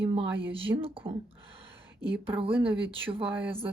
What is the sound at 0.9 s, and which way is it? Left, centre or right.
Speech, right.